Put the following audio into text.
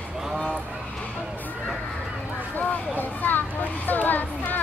だってさ、本当はさ。